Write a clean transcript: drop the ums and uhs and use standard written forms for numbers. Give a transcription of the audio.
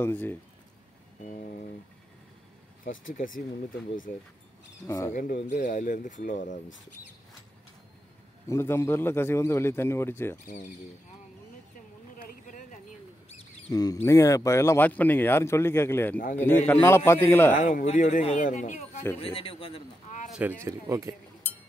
வந்துச்சு? First கசி 350 sir. Second வந்து அதுலேருந்து ஃபுல்லாக வர ஆரம்பிச்சிட்டு. 350 கசி வந்து வெளியே தண்ணி ஓடிச்சு. நீங்கள் இப்போ எல்லாம் வாட்ச் பண்ணீங்க, யாரும் சொல்லி கேட்கலையா? நீங்கள் கண்ணால் பார்த்தீங்களா? நாங்கள் விடிய விடிய இங்கே தான் இருந்தோம். சரி சரி சரி சரி, ஓகே.